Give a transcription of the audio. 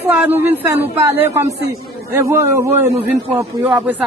Fwa nou vin fè nou pale kòmsi e voye yo voye nou vin pran pou yo, apre sa.